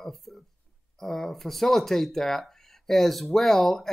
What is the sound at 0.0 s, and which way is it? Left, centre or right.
Speech, centre.